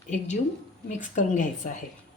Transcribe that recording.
एकजीव मिक्स करून घ्यायचं आहे.